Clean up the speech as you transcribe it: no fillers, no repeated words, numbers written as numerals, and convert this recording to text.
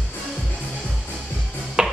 (no speech)